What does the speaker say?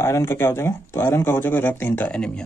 Iron का क्या हो जाएगा? तो आयरन का हो जाएगा रक्तहीनता, एनीमिया।